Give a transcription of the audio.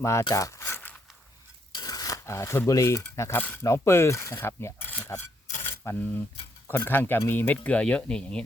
มาจาก ชลบุรีนะครับหนองปือนะครับเนี่ยนะครับ มันค่อนข้างจะมีเม็ดเกลือเยอะนี่อย่างนี้